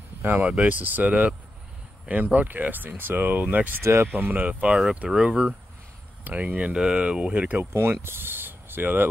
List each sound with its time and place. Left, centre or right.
0.2 s speech: right
3.8 s speech: right
4.2 s speech: right
6.2 s speech: right
7.5 s speech: right